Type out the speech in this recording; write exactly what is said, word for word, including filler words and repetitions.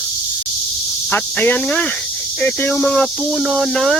At ayan nga, ito yung mga puno na.